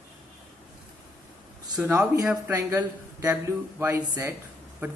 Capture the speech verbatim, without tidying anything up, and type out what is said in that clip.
So now we have triangle W Y Z, but